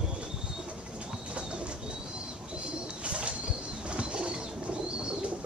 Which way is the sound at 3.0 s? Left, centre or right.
Right.